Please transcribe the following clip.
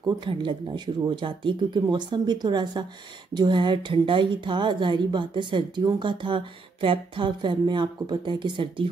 को ठंड लगना शुरू हो जाती है, क्योंकि मौसम भी थोड़ा सा जो है ठंडा ही था। ज़ाहिर बात है सर्दियों का था, फेब था, फेब में आपको पता है कि सर्दी।